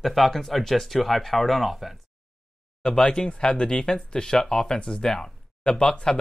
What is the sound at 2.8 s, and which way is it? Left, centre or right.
Speech, left.